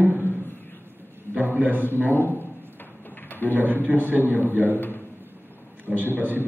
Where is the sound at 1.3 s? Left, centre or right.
Right.